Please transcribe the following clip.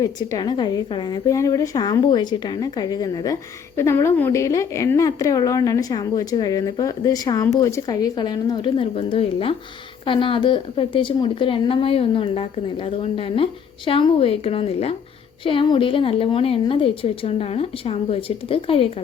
വെച്ചിട്ടാണ് കഴുകി കളയുന്നത്. ഇപ്പോൾ ഞാനിവിടെ ഷാമ്പു വെച്ചിട്ടാണ് കഴുകുന്നത്. ഇപ്പോൾ നമ്മൾ മുടിയിൽ എണ്ണ അത്രയും ഉള്ളതുകൊണ്ടാണ് ഷാമ്പു വെച്ച് കഴുകുന്നത്. ഇപ്പോൾ ഇത് ഷാമ്പു വെച്ച് കഴുകി കളയണമെന്ന് ഒരു നിർബന്ധവും ഇല്ല. കാരണം അത് പ്രത്യേകിച്ച് മുടിക്കൊരു എണ്ണമയം ഒന്നും ഉണ്ടാക്കുന്നില്ല. അതുകൊണ്ട് തന്നെ ഷാമ്പു ഉപയോഗിക്കണമെന്നില്ല. പക്ഷേ ഞാൻ മുടിയിൽ നല്ലപോലെ എണ്ണ തേച്ച് വെച്ചുകൊണ്ടാണ് ഷാമ്പു വെച്ചിട്ട് ഇത് കഴുകി.